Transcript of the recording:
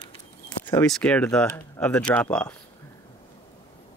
Don't be scared of the drop off.